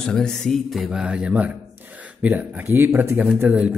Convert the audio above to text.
A ver si te va a llamar. Mira, aquí prácticamente desde el